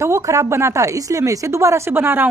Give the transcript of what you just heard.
वो खराब बना था, इसलिए मैं इसे दोबारा से बना रहा हूँ।